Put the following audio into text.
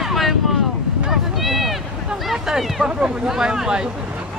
Поймал. Там вратарь, попробуй не поймай.